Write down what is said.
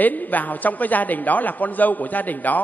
Đến vào trong cái gia đình đó là con dâu của gia đình đó.